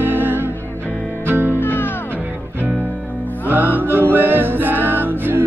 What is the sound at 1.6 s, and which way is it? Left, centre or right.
Music, left.